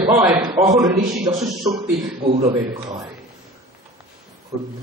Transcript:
হয় অহর্নিশি যশস্বক্তি গৌরবের ক্ষয়।